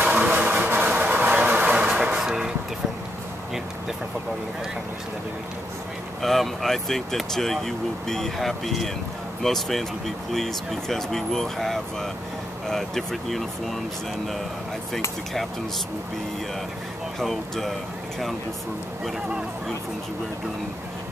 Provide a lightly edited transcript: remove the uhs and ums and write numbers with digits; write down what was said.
Maryland fans expect to see different football uniform combinations every week? I think that you will be happy, and most fans will be pleased because we will have different uniforms, and I think the captains will be held accountable for whatever uniforms we wear during